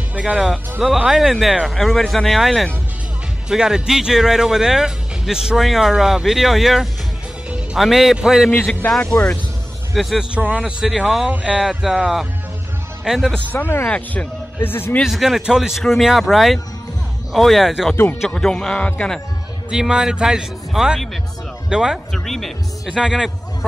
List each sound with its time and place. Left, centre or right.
0.4 s a man's voice: centre
8.8 s speech: left
9.9 s speech: centre
10.3 s a man's voice: right
10.6 s speech: centre
11.2 s speech: centre
13.5 s speech: left
13.8 s speech: centre
14.6 s speech: left
15.0 s speech: centre
18.8 s speech: left
19.7 s speech: centre
22.1 s speech: centre
22.8 s speech: centre